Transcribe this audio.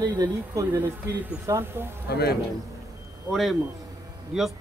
Y del Hijo, y del Espíritu Santo. Amén. Oremos. Dios